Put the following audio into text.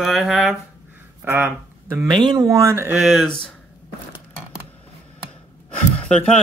That I have. The main one is they're kind